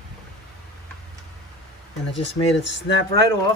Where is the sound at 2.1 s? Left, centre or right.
Centre.